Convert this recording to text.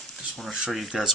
Just want to show you guys.